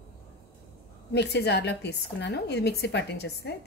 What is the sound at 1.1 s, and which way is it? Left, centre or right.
Sizzle, left.